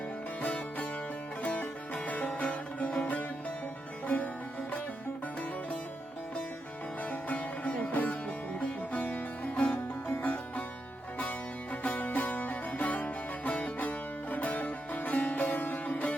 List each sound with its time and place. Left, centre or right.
0.4 s music: left
7.0 s music: left